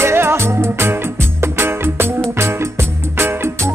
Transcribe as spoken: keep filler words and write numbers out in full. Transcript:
Yeah.